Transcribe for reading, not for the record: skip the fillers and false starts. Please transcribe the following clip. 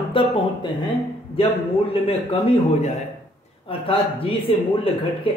हम तब पहुंचते हैं जब मूल्य में कमी हो जाए, अर्थात G से मूल्य घट के।